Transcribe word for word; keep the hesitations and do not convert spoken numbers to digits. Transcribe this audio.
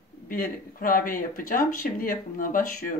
bir kurabiye yapacağım. Şimdi yapımına başlıyorum.